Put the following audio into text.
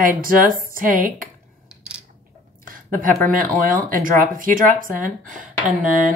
I just take the peppermint oil and drop a few drops in, and then